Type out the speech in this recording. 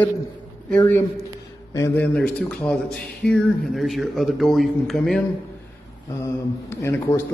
Area. And then there's two closets here, and there's your other door you can come in. And of course,